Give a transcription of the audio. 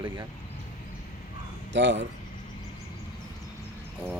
घ्या. तर.